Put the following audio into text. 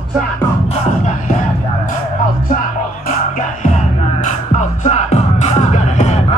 Top, gotta have it. Off top, gotta have it. Off top, gotta have it.